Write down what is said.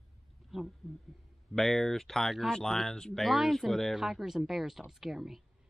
Bears, tigers, lions, bears, lions and whatever. Tigers and bears don't scare me.